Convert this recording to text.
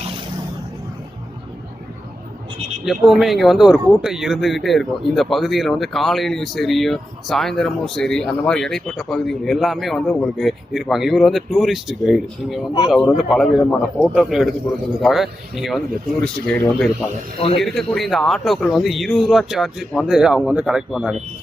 எப்பவுமே இங்கே வந்து ஒரு கூட்டம் இருந்துக்கிட்டே இருக்கும். இந்த பகுதியில் வந்து காலையிலையும் சரி சாயந்தரமும் சரி அந்த மாதிரி இடைப்பட்ட பகுதிகள் எல்லாமே வந்து உங்களுக்கு இருப்பாங்க. இவர் வந்து டூரிஸ்ட் கைடு. இங்கே வந்து அவர் வந்து பலவிதமான ஃபோட்டோக்கள் எடுத்து கொடுக்கறதுக்காக இங்கே வந்து இந்த டூரிஸ்ட் கைடு வந்து இருப்பாங்க. இங்கே இருக்கக்கூடிய இந்த ஆட்டோக்கள் வந்து 20 ரூபா சார்ஜ் வந்து அவங்க வந்து கலெக்ட் பண்ணாங்க.